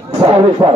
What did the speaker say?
Service.